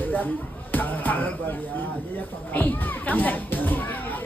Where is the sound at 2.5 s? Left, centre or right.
Left.